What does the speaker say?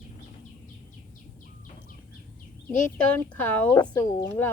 นี่ต้นเขาสูงเรา